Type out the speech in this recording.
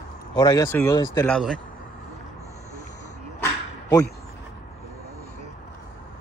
Ahora ya se oyó de este lado, ¿eh? Oye.